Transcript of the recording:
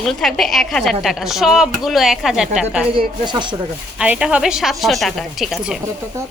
এগুলো থাকবে 1000 টাকা, সবগুলো 1000 টাকা। 700 টাকা। আর এটা হবে 700 টাকা, ঠিক আছে। 1000 টাকা।